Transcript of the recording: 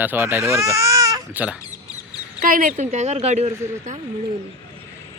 असं वाटायला बरं का. चला. काय नाही, तुमच्या अंगावर गाडीवर फिरवता म्हणून.